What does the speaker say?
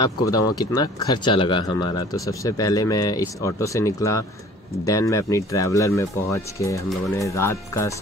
आपको बताऊँगा कितना खर्चा लगा हमारा। तो सबसे पहले मैं इस ऑटो से निकला, then मैं अपनी ट्रैवलर में पहुंच के हम लोगों ने रात का।